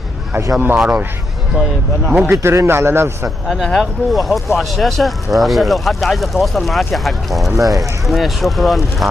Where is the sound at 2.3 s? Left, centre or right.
Right.